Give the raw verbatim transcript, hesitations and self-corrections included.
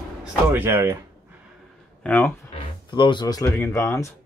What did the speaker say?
Storage area, you know, for those of us living in vans.